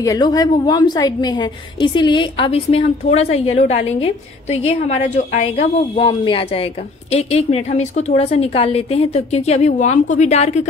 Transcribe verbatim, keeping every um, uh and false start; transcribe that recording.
Yellow है वो warm side में है, इसीलिए अब इसमें हम थोड़ा सा येलो डालेंगे तो ये हमारा जो आएगा वो वार्म में आ जाएगा। एक एक मिनट हम इसको थोड़ा सा निकाल लेते हैं, तो क्योंकि अभी वार्म को भी डार्क।